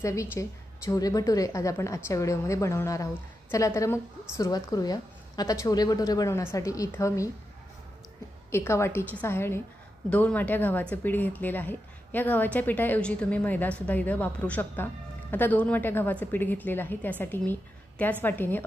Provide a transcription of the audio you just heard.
चवीचे छोले भटुरे आज आपण आजच्या व्हिडिओमध्ये बनवणार आहोत. चला तर मग सुरुवात करूया. आता छोले भटुरे बनवण्यासाठी इथं मी एका वाटीच्या सहाय्याने 2 वाट्या गव्हाचं पीठ घेतलेलं आहे. या गव्हाच्या पिठाऐवजी तुम्ही मैदासुद्धा इथं वापरू शकता. आता 2 वाट्या गव्हाचं पीठ घेतलेलं आहे, त्यासाठी मी त्याच वाटीने